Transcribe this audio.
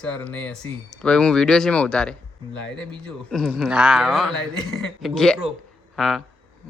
ને 80. તો ભાઈ, હું વિડીયો શેમાં ઉતારે? લાવી દે બીજો. હા હો. લાવી દે GoPro. હા.